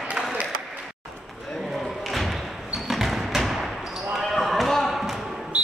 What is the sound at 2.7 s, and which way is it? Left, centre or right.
Basketball bounce, centre.